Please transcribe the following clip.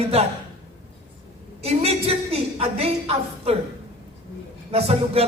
Immediately, a day after, nasa lugar.